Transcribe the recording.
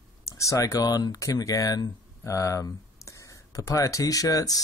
Saigon, Kim Ngan, Papaya t-shirts.